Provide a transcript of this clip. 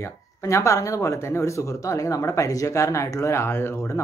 അപ്പം ഞാൻ പറഞ്ഞതുപോലെ തന്നെ ഒരു സുഹൃത്തോ അല്ലെങ്കിൽ നമ്മുടെ പരിചയക്കാരനായിട്ടുള്ള ഒരാളോട്.